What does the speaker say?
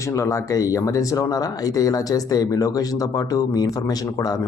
లో లాక్ అయ్యి ఎమర్జెన్సీలో ఉన్నారా? అయితే ఇలా చేస్తే మీ లొకేషన్తో పాటు మీ ఇన్ఫర్మేషన్ కూడా.